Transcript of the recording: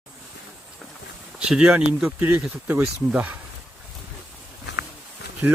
지리한 임도길이 계속되고 있습니다.